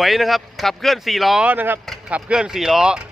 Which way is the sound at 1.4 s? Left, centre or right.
Right.